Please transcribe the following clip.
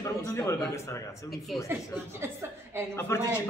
Molto debole per questa ragazza, è un influencer. È un Ha partecipato.